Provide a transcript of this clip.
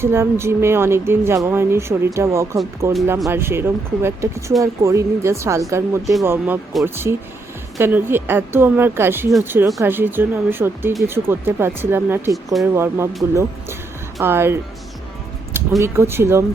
ছিলাম জিমে, অনেকদিন যাওয়া হয়নি, শরীরটা ওয়ার্কআউট করলাম। আর সেরকম খুব একটা কিছু আর করিনি, জাস্ট হালকার মধ্যে ওয়ার্ম আপ করছি, কেন কি এত আমার কাশি হচ্ছিলো, কাশির জন্য আমি সত্যিই কিছু করতে পারছিলাম না ঠিক করে ওয়ার্ম আপগুলো। আর উইকও ছিল।